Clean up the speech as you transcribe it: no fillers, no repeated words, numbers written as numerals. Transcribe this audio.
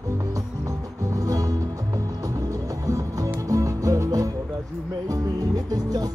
The loco that you make me, it is just.